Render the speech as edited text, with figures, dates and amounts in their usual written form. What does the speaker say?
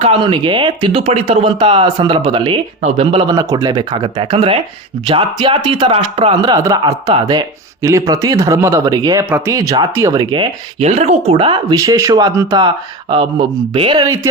ಕಾನೂನಿಗೆ ತಿದ್ದುಪಡಿ ತರುವಂಥ ಸಂದರ್ಭದಲ್ಲಿ ನಾವು ಬೆಂಬಲವನ್ನು ಕೊಡಲೇಬೇಕಾಗತ್ತೆ. ಯಾಕಂದ್ರೆ ಜಾತ್ಯತೀತ ರಾಷ್ಟ್ರ ಅಂದ್ರೆ ಅದರ ಅರ್ಥ ಅದೇ. ಇಲ್ಲಿ ಪ್ರತಿ ಧರ್ಮದವರಿಗೆ, ಪ್ರತಿ ಜಾತಿಯವರಿಗೆ, ಎಲ್ರಿಗೂ ಕೂಡ ವಿಶೇಷವಾದಂಥ ಬೇರೆ ರೀತಿಯ.